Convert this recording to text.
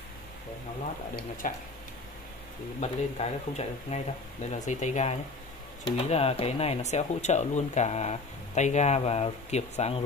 Đấy, nó lót lại để nó chạy. Thì bật lên cái nó không chạy được ngay đâu. Đây là dây tay ga nhé. Chú ý là cái này nó sẽ hỗ trợ luôn cả tay ga và kiểu dạng.